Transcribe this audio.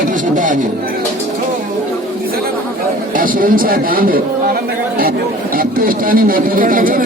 सुद्धा आहे. अश्रूंचा बांध, आप्तेष्ट आणि नातेवाईकांचा.